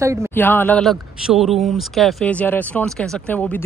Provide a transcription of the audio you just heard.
Side में यहाँ अलग अलग शोरूम्स, कैफेज या रेस्टोरेंट्स कह सकते हैं, वो भी।